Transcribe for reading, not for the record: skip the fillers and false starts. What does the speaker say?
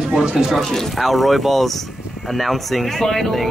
Sports Construction. Al Roybal's announcing thing.